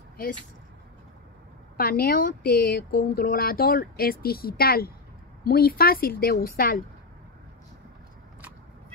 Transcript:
Es panel de controlador es digital, muy fácil de usar.